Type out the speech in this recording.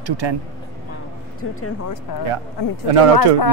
210. Wow. 210 horsepower. Yeah. I mean, 210 miles per hour.